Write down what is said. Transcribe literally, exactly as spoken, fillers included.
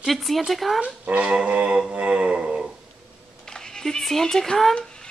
Did Santa come? Ho, ho, ho. Did Santa come?